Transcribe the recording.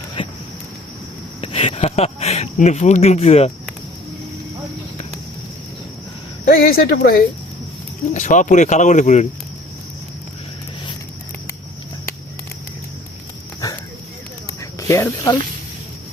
ফুক ঢুকছে। এই সাইডটা পুরো। সব পুরে কালা করে পুরে। খেয়ার।